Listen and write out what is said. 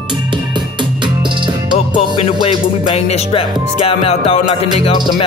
Up, up in the way when we bang that strap. Sky mouth dog, knock a nigga off the map.